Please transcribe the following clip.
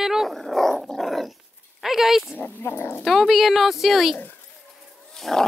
Middle. Hi guys. Don't be getting all silly.